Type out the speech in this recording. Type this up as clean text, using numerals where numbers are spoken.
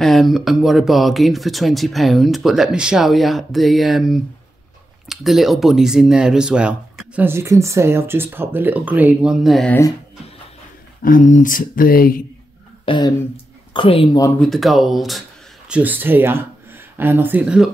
And what a bargain for £20. But let me show you the little bunnies in there as well. So as you can see, I've just popped the little green one there and the cream one with the gold just here. And I think they look